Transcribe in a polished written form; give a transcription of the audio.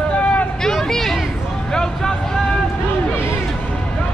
No peace! No justice!